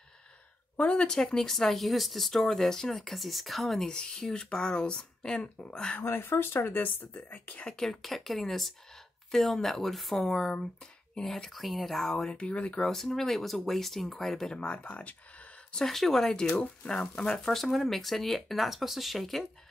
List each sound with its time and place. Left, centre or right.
0.7 s speech: left; by 3.9 s centre
3.9 s speech: centre
6.0 s speech: left
7.6 s speech: centre
11.5 s speech: centre; by 12.8 s left
12.8 s speech: centre
14.6 s speech: left
15.8 s speech: centre